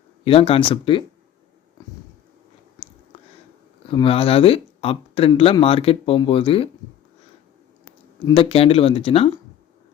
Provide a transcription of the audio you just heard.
இதான் கான்செப்ட்டு. அதாவது அப் ட்ரெண்டில் மார்க்கெட் போகும்போது இந்த கேண்டில் வந்துச்சுன்னா.